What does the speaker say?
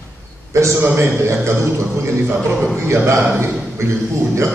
Personalmente è accaduto alcuni anni fa, proprio qui a Bari, meglio in Puglia,